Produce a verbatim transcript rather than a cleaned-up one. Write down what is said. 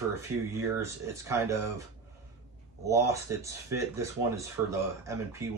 For a few years. It's kind of lost its fit. This one is for the M and P.